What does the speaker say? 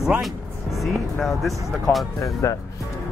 Right. See, now this is the content that